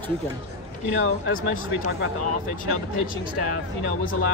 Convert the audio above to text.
Weekend. You know, as much as we talk about the offense, you know, the pitching staff, you know, was allowed.